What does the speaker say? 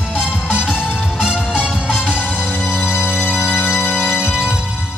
(no speech)